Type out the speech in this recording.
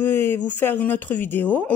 Je vais vous faire une autre vidéo.